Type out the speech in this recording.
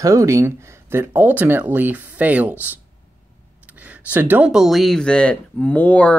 Coding that ultimately fails. So don't believe that more